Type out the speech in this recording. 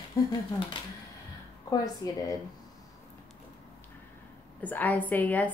Of course you did. As I say yes,